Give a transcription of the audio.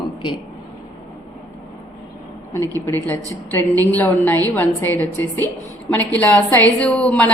Okay, మనకి ఇప్పుడు ఇట్లా ట్రెండింగ్లో ఉన్నాయి. వన్ సైడ్ వచ్చేసి మనకి ఇలా సైజు మన.